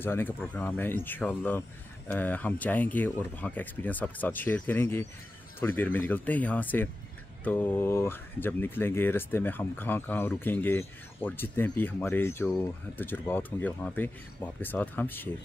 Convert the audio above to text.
जाने का प्रोग्राम है, इंशाअल्लाह हम जाएंगे और वहाँ का एक्सपीरियंस आपके साथ शेयर करेंगे। थोड़ी देर में निकलते हैं यहाँ से, तो जब निकलेंगे रास्ते में हम कहाँ कहाँ रुकेंगे और जितने भी हमारे जो तजुर्बात होंगे वहाँ पे वो आपके साथ हम शेयर।